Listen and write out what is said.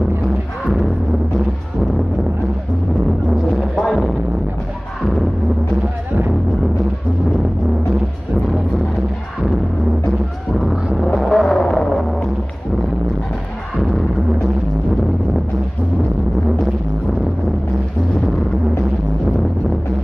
Vai.